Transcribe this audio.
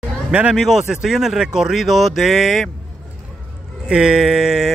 Vean amigos, estoy en el recorrido de